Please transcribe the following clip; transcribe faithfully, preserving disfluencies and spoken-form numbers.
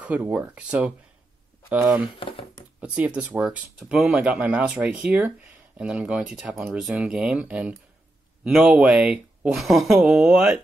Could work. So, um, let's see if this works. So boom, I got my mouse right here, and then I'm going to tap on resume game, and no way. What?